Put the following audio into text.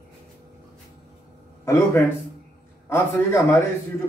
Hello friends, आप सभी का हमारे इस यूट्यूब।